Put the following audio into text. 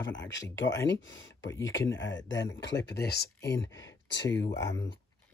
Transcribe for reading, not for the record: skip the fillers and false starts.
Haven't actually got any, but you can then clip this in to